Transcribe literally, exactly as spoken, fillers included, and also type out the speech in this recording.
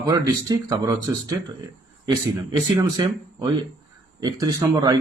তারপরে ডিস্ট্রিক্ট, তারপরে হচ্ছে state, A C name. A C name same, ওই একত্রিশ নম্বর।